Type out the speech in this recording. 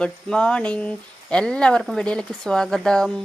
Good morning. എല്ലാവർക്കും വീഡിയോയിലേക്ക് സ്വാഗതം.